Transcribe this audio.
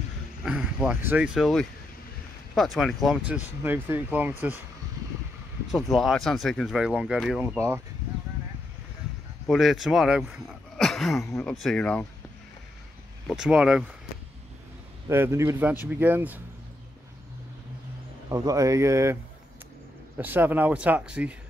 Like I say, it's early, about 20 kilometres, maybe 30 kilometres, something like that. It's not taking us very long out here on the bark. But tomorrow, I'm seeing you around. But tomorrow, the new adventure begins. I've got a 7-hour taxi.